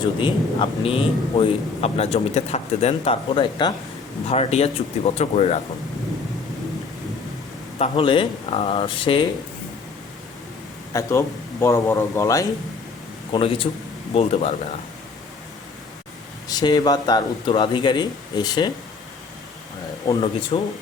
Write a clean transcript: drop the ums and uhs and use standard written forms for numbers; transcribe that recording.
যদি আপনি ওই আপনার জমিতে থাকতে দেন, তারপরে একটা ভাড়াটিয়া চুক্তিপত্র করে রাখুন, তাহলে সে এত বড় বড় গলায় কোনো কিছু বলতে পারবে না। সে বা তার উত্তরাধিকারী এসে অন্য কিছু।